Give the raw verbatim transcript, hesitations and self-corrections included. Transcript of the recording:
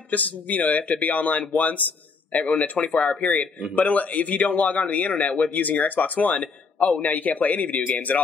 Just, you know, you have to be online once in a twenty-four hour period. Mm-hmm. But if you don't log on to the internet with using your Xbox One, oh, now you can't play any video games at all.